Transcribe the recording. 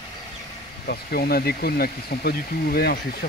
Parce qu'on a des cônes là qui sont pas du tout ouverts, je suis sûr.